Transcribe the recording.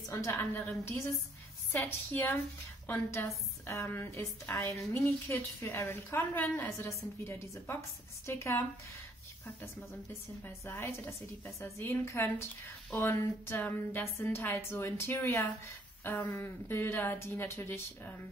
Unter anderem dieses Set hier und das ist ein Mini-Kit für Erin Condren, also das sind wieder diese Box-Sticker. Ich packe das mal so ein bisschen beiseite, dass ihr die besser sehen könnt. Und das sind halt so Interior-Bilder, die natürlich